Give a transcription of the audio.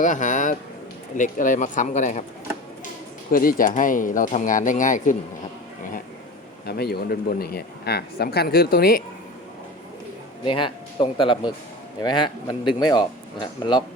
ก็หา เหล็กอะไรมาค้ำก็ได้ครับ เพื่อที่จะให้เราทำงานได้ง่ายขึ้นนะครับเห็นไหมฮะ ทำให้อยู่กันบนๆอย่างเงี้ยสำคัญคือตรงนี้ นี่ฮะตรงตลับหมึกเห็นไหมฮะมันดึงไม่ออกนะฮะมันล็อก